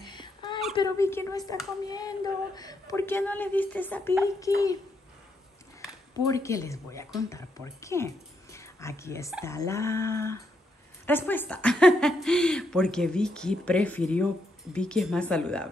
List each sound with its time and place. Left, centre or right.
0.0 s a sound: centre
0.7 s a woman's voice: centre
6.1 s a woman's voice: centre